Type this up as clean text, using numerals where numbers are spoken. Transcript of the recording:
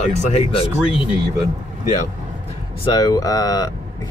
I hate those. Screen even. Yeah. So.